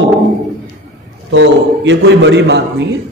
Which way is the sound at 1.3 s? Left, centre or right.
Right.